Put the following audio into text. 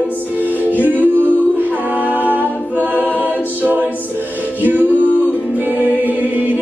You have a choice. You made.